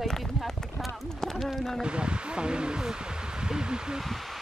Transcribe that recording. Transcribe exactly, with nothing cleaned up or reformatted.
They didn't have to come. No, no, no. That phone.